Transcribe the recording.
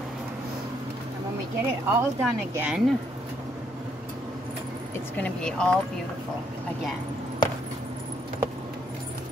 And when we get it all done again, it's going to be all beautiful again.